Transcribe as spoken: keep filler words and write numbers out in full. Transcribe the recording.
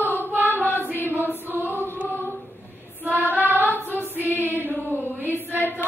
Pomozi mom sluhu. Slava Otcu, Sinu i Svetom.